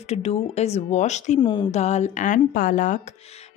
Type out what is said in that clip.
To do is wash the moong dal and palak.